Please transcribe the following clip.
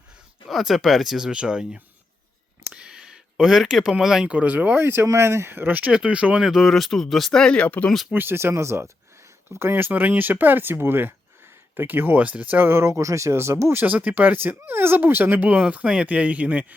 Ну, а це перці звичайні. Огірки помаленьку розвиваються в мене. Розчитую, що вони доростуть до стелі, а потім спустяться назад. Тут, звісно, раніше перці були такі гострі. Цього року щось я забувся за ті перці. Ну, не забувся, не було натхнення, то я їх і не.